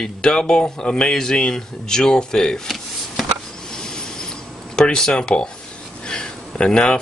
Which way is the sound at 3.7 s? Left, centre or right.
Centre.